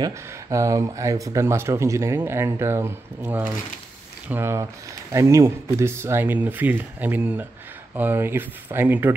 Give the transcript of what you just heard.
I've done Master of Engineering, and I'm new to this, I mean, field. I mean, if I'm introduced.